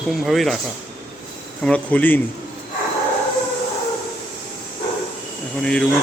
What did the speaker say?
এরকমভাবেই রাখা, আমরা খুলিনি। এখন এই রুমে।